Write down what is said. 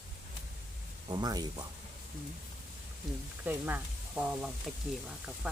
โอ้ มาอีกบ่ เคยมา พ่อเว้าตะกี้ว่าก็ฟั